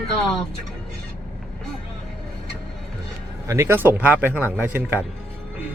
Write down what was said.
ออก อันนี้ก็ส่งภาพไปข้างหลังได้เช่นกัน